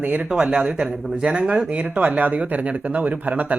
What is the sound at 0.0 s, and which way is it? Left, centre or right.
Speech, right.